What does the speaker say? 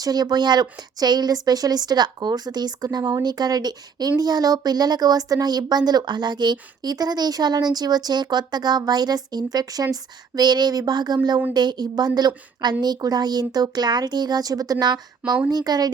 ఆశ్చర్యపోయారు. Child స్పెషలిస్ట్గా course తీసుకున్న మౌనికారెడ్డి ఇండియాలో పిల్లలకు వస్తున్న ఇబ్బందులు, అలాగే ఇతర దేశాల నుంచి వచ్చే కొత్తగా వైరస్ ఇన్ఫెక్షన్స్, వేరే విభాగంలో ఉండే ఇబ్బందులు అన్నీ కూడా ఎంతో క్లారిటీగా చెబుతున్న మౌనికారెడ్డి.